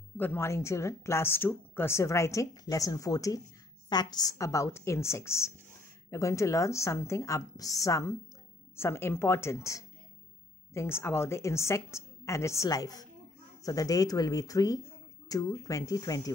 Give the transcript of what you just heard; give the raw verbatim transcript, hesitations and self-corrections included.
Good morning, children. Class two, Cursive Writing, Lesson fourteen, Facts about Insects. We're going to learn something, up some, some important things about the insect and its life. So the date will be three two twenty twenty.